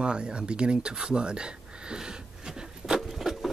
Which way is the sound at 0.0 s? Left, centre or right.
Right.